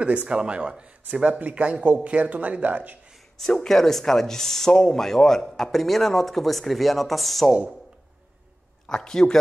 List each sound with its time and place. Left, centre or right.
0.0 s speech: right
3.3 s speech: centre
8.8 s speech: centre